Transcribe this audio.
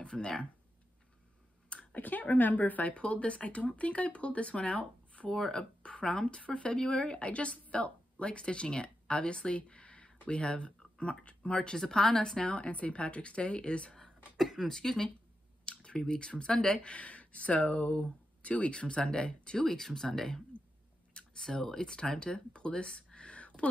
From there. I can't remember if I pulled this. I don't think I pulled this one out for a prompt for February. I just felt like stitching it. Obviously, we have March is upon us now, and St. Patrick's Day is, excuse me, 3 weeks from Sunday. So 2 weeks from Sunday, 2 weeks from Sunday. So it's time to pull this